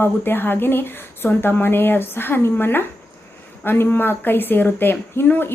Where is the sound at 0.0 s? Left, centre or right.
Left.